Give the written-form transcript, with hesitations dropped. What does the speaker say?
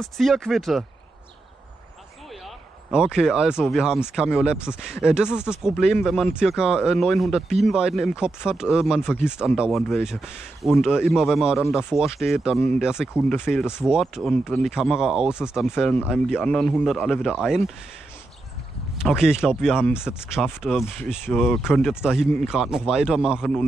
Zierquitte. Ach so, ja. Okay, also wir haben es, Chamaelolepsis. Das ist das Problem, wenn man circa 900 Bienenweiden im Kopf hat, man vergisst andauernd welche. Und immer wenn man dann davor steht, dann in der Sekunde fehlt das Wort und wenn die Kamera aus ist, dann fällen einem die anderen 100 alle wieder ein. Okay, ich glaube, wir haben es jetzt geschafft. Ich könnte jetzt da hinten gerade noch weitermachen und